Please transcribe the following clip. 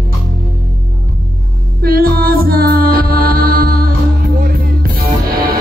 Lazán.